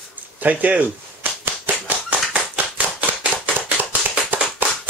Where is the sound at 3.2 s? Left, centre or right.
Right.